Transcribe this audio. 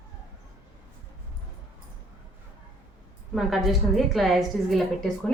మనం కట్ చేసినది ఇట్లా యాజ్ ఇలా పెట్టేసుకొని.